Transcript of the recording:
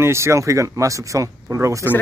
सिगां फैगोन मासुब सं 15 आगष्टनि।